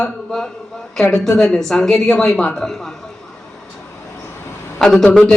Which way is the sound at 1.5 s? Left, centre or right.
Centre.